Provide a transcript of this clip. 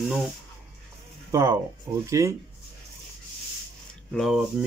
Non pa w, ok. La w ap.